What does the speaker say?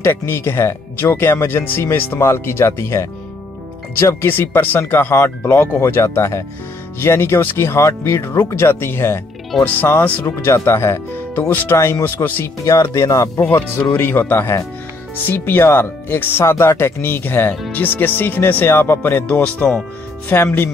Technique है जो कि इमरजेंसी में इस्तेमाल की जाती है। जब किसी पर्सन का हार्ट ब्लॉक हो जाता है, यानी कि उसकी हार्ट बीट रुक जाती है और सांस रुक जाता है, तो उस टाइम उसको सीपीआर देना बहुत ज़रूरी होता है। सीपीआर एक सादा टेक्निक है जिसके सीखने से आप अपने दोस्तों, फैमिली।